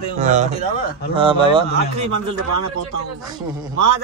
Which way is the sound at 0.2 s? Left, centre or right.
Right.